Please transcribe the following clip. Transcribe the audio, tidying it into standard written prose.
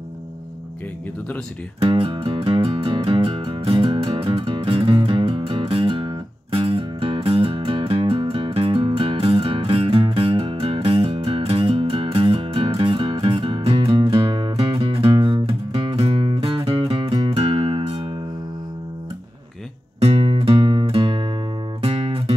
Oke, gitu terus dia. Oke.